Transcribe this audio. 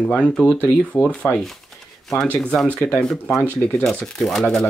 1 2 3 4 5, 5 exams के time पे 5 लेके जा सकते हो अलग अलग।